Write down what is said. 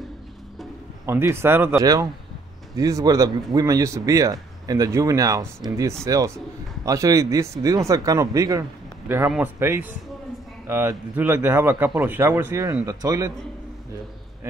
On this side of the jail, this is where the women used to be at, and the juveniles in these cells. Actually, these ones are kind of bigger. They have more space. They do like they have a couple of showers here and the toilet. Yeah.